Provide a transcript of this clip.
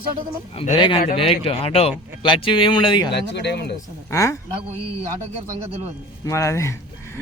Break అంతే, direct auto, clutch ఏముండదు ఇక. క్లచ్ కూడా ఏముండదు. ఆ? నాకు ఈ ఆటో గేర్ సంగతి తెలియదు. మరి అదే.